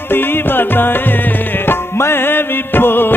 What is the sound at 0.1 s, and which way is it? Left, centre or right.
Music, left.